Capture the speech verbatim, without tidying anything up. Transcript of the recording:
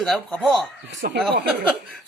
กับกับพ่อ ส่ง